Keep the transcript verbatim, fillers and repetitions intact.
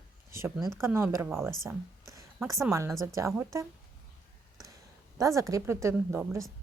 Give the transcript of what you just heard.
щоб нитка не обірвалася. Максимально затягуйте та закріплюйте добре.